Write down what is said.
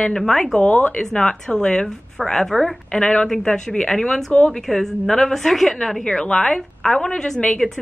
And my goal is not to live forever, and I don't think that should be anyone's goal because none of us are getting out of here alive. I want to just make it to